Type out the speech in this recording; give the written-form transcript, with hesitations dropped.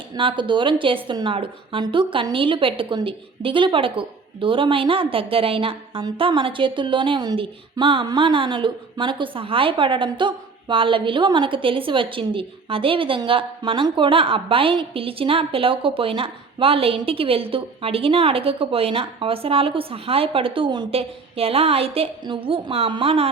నాకు దూరం చేస్తున్నాడు అంటూ కన్నీళ్లు పెట్టుకుంది. దిగులు పడకు, దూరమైనా దగ్గరైనా అంతా మన చేతుల్లోనే ఉంది. మా అమ్మా నాన్నలు మనకు సహాయపడడంతో వాళ్ళ విలువ మనకు తెలిసి వచ్చింది. అదేవిధంగా మనం కూడా అబ్బాయి పిలిచినా పిలవకపోయినా వాళ్ళ ఇంటికి వెళ్తూ అడిగినా అడగకపోయినా అవసరాలకు సహాయపడుతూ ఉంటే ఎలా అయితే నువ్వు మా అమ్మా నాన్న.